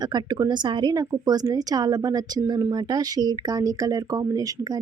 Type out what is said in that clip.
కట్టుకున్న శారీ నాకు పర్సనల్లీ చాలా బాగా నచ్చింది అనమాట. షేడ్ కానీ, కలర్ కాంబినేషన్ కానీ.